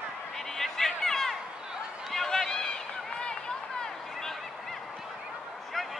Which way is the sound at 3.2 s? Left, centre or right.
Centre.